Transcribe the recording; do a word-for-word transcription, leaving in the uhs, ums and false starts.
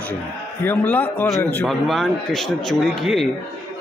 यमला और अर्जुन। भगवान कृष्ण चोरी किए।